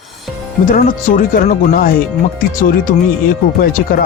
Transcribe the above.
मित्रांनो, चोरी करणं गुन्हा आहे. मग ती चोरी तुम्ही 1 रुपयाची करा.